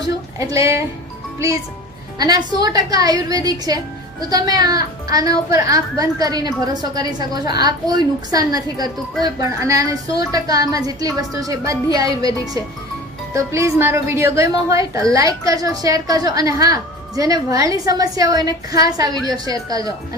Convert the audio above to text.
છું, એટલે પ્લીઝ. અને આ 100% આયુર્વેદિક છે, તો તમે આના ઉપર આંખ બંધ કરીને ભરોસો કરી શકો છો. આ કોઈ નુકસાન નથી કરતું કોઈ પણ, અને આને 100% આમાં જેટલી વસ્તુ છે બધી આયુર્વેદિક છે. તો પ્લીઝ મારો વિડીયો ગમ્યો હોય તો લાઈક કરજો, શેર કરજો અને હા, જેને વાળની સમસ્યા હોય એને ખાસ આ વિડીયો શેર કરજો.